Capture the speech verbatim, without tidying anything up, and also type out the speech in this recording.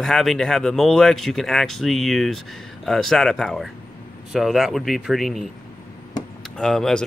Having to have the Molex, you can actually use uh, SATA power. So that would be pretty neat um, as an